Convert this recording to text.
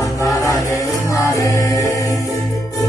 からで生まれ。